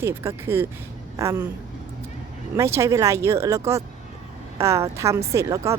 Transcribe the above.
ก็คือ ไม่ใช้เวลาเยอะแล้วก็ ทำเสร็จแล้วก็